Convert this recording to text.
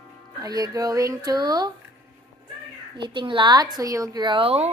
Are you growing too? Eating lots so you'll grow?